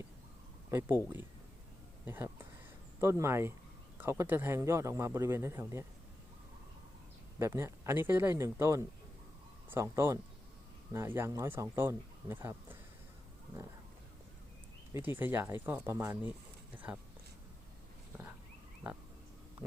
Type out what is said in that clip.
ไปปลูกอีก นะครับ ต้นใหม่เขาก็จะแทงยอดออกมาบริเวณแถวๆนี้ แบบนี้อันนี้ก็จะได้1ต้น2ต้น นะอย่างน้อย2ต้นนะครับ นะ วิธีขยายก็ประมาณนี้นะครับ นะ